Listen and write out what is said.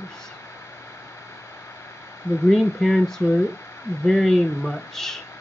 The Green parents were very much.